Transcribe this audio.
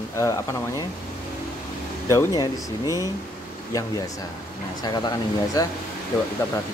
Apa namanya? Daunnya di sini yang biasa. Nah, saya katakan yang biasa, coba kita perhatikan.